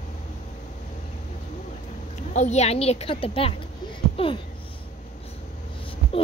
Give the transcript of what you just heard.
Oh yeah, I need to cut the back.